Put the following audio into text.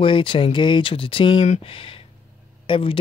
Way to engage with the team every